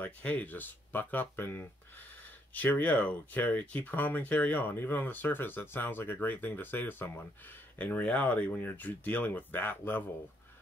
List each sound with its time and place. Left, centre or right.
0.0 s speech: left
7.8 s speech: centre